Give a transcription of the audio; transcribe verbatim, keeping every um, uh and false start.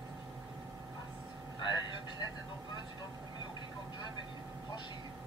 Was? Alter. Klette, No Mercy, Don Romeo, King Kong Germany, Hoshi.